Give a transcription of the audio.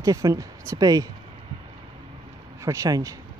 Different to be for a change.